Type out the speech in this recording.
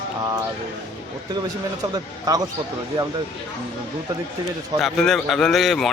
আর ওর থেকে বেশি মেন হচ্ছে আমাদের কাগজপত্র, যে আমাদের 2 তারিখ থেকে যে 6 তা আপনাদের।